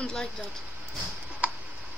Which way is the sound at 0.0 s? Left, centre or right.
Centre.